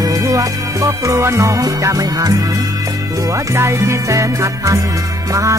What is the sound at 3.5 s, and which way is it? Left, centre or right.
Music, right.